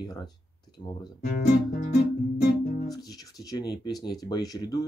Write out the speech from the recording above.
Играть таким образом. В течение песни эти бои чередуются.